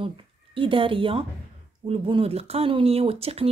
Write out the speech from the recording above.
الإدارية والبنود القانونية والتقنية.